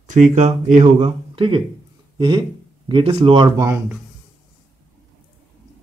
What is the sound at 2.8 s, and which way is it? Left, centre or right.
Speech, right.